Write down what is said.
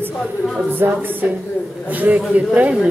В ЗАГСе, в ЖЭКе, правильно?